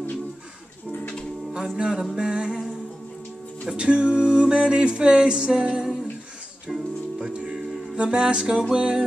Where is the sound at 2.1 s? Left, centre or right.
Right.